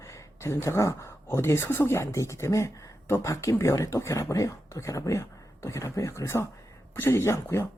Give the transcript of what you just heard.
대전자가 어디에 소속이 안 돼 있기 때문에 또 바뀐 배열에 또 결합을 해요. 또 결합을 해요. 또 결합을 해요. 그래서 부셔지지 않고요.